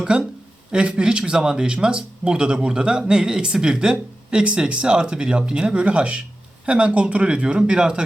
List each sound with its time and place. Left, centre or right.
0.0 s speech: centre